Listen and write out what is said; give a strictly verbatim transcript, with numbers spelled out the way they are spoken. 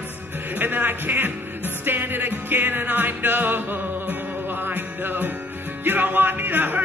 And then I can't stand it again, and I know, I know, you don't want me to hurt.